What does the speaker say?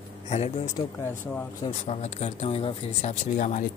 Hello दोस्तों, कैसे हो आप सब। स्वागत करता हूँ एक बार फिर से आप सभी का हमारे।